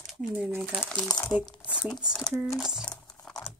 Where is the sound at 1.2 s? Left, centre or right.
Left.